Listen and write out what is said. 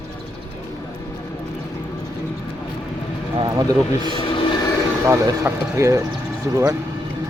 আমাদের অফিস সকালে 7টা থেকে শুরু হয়।